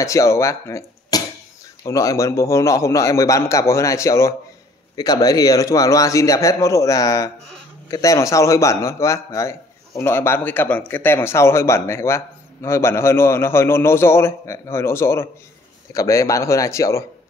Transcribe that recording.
Triệu rồi các bác. Đấy. Hôm nọ em mới bán một cặp có hơn 2 triệu thôi. Cái cặp đấy thì nói chung là loa zin đẹp hết, mỗi tội là cái tem đằng sau nó hơi bẩn thôi các bác. Đấy. Hôm nọ em bán một cái cặp bằng cái tem đằng sau nó hơi bẩn này các bác. Nó hơi bẩn, nó hơi nỗ rỗ đấy. Đấy, nó hơi nỗ rỗ thôi. Thì cặp đấy em bán hơn 2 triệu thôi.